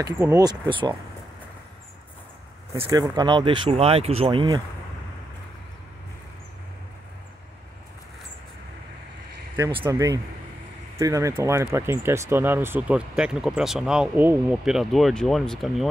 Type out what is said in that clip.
Aqui conosco, pessoal. Se inscreva no canal, deixa o like, o joinha. Temos também treinamento online para quem quer se tornar um instrutor técnico operacional ou um operador de ônibus e caminhões.